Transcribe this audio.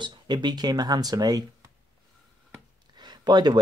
It became a handsome A. By the way,